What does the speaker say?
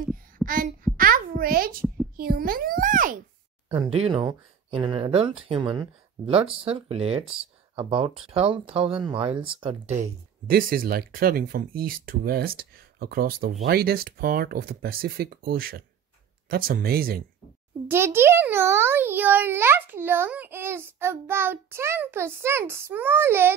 An average human life. And do you know, in an adult human, blood circulates about 12,000 miles a day. This is like traveling from east to west across the widest part of the Pacific Ocean. That's amazing. Did you know your left lung is about 10% smaller